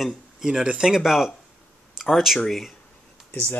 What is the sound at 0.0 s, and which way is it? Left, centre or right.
Speech, centre.